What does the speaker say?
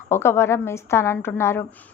ఒక వరం ఇస్తానంటున్నారు.